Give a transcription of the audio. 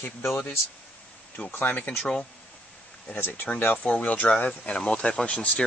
Capabilities, dual climate control. It has a turndown four-wheel drive and a multifunction steering.